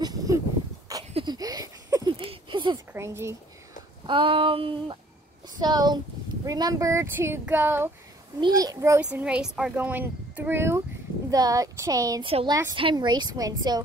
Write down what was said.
This is cringy. So remember to go. Me, Rose, and Rayce are going through the chain. So last time Rayce went. So